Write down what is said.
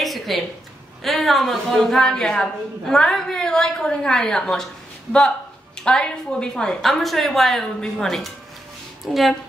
Basically, this is how much cotton candy I have. And I don't really like cotton candy that much, but I just thought it would be funny. I'm going to show you why it would be funny. Okay.